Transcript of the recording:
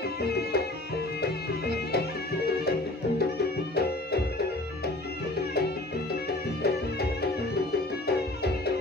(no speech)